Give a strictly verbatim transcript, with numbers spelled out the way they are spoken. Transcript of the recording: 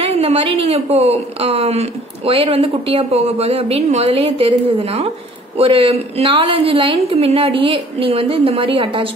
இந்த மாதிரி நீங்கள் இப்போது ஒயர் வந்து குட்டியாக போக போகுது அப்படின்னு முதலையே தெரிஞ்சதுன்னா ஒரு நாலஞ்சு லைனுக்கு முன்னாடியே நீங்கள் வந்து இந்த மாதிரி அட்டாச்.